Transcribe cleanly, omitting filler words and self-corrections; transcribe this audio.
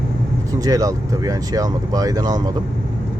İkinci el aldık tabii, yani şey almadık, bayiden almadım.